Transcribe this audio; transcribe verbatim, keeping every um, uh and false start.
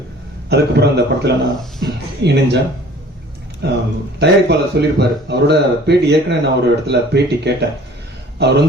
அதுக்கப்புறம் அந்த படத்தில் நான் இணைஞ்சேன். ஆம், தயாரிப்பாளர் சொல்லியிருப்பார். அவரோட பேட்டி ஏற்கனவே நான் ஒரு இடத்துல பேட்டி கேட்டேன். அவர் வந்து.